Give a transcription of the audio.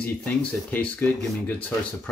Easy things that taste good, give me a good source of protein.